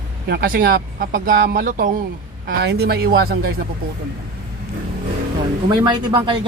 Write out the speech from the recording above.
Yan, kasi nga kapag malutong, hindi maiiwasan guys na puputol. Yan. Kung may Mighty Bond kayo.